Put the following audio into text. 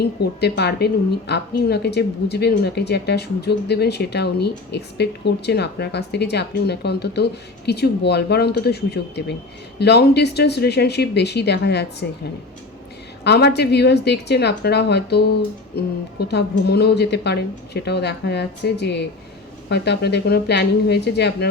করতে পারবেন। আপনি উনাকে যে বুঝবেন, উনাকে যে একটা সুযোগ দেবেন, সেটা উনি এক্সপেক্ট করছেন আপনার কাছ থেকে, যে আপনি উনাকে অন্তত কিছু বলবার অন্তত সুযোগ দেবেন। Long distance relationship বেশি দেখা যাচ্ছে এখানে। আমার যে ভিউয়ার্স দেখছেন, আপনারা হয়তো কোথাও ভ্রমণেও যেতে পারেন, সেটাও দেখা যাচ্ছে যে হয়তো আপনাদের কোনো প্ল্যানিং হয়েছে যে আপনারা।